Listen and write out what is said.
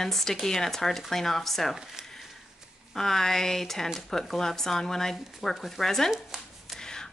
Sticky and it's hard to clean off, so I tend to put gloves on when I work with resin.